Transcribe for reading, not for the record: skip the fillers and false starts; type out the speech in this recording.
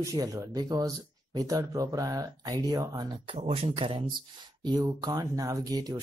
Crucial role, because without proper idea on ocean currents, you can't navigate your